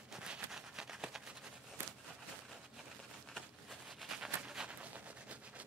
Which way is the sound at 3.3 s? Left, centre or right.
Centre.